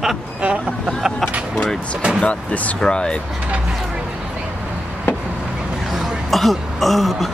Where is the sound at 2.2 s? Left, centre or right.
Left.